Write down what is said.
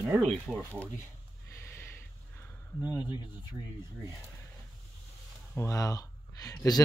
An early 440. No, I think it's a 383. Wow. Is it?